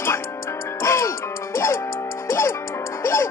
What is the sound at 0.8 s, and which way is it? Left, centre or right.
Music, left.